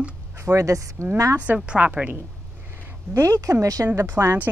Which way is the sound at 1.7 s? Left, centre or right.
Right.